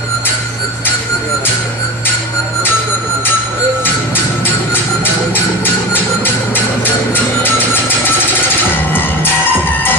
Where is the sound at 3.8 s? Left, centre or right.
Left.